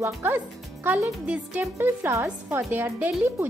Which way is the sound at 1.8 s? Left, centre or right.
Right.